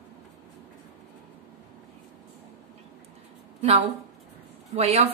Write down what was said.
Now y of